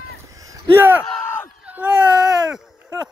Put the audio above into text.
Yeah! Yeah!